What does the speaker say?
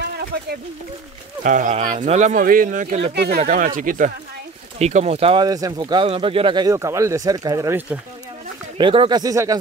Ajá, no la moví, no es que le puse la cámara chiquita. Y como estaba desenfocado, no porque hubiera caído cabal de cerca, hubiera visto. Pero yo creo que así se alcanzó.